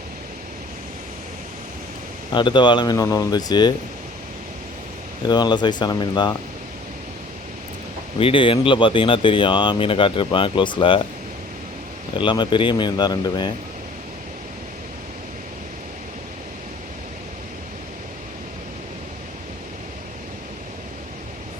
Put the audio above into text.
அடுத்த வாழை மீன் ஒன்று வந்துச்சு. இதுவும் நல்ல சைஸான மீன் தான். வீடியோ எண்டில் பார்த்தீங்கன்னா தெரியும், மீனை காட்டியிருப்பேன் க்ளோஸில். எல்லாமே பெரிய மீன் தான் ரெண்டுமே.